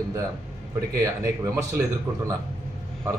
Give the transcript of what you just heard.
కింద ఇప్పటికే అనేక విమర్శలు ఎదుర్కొంటున్నారు.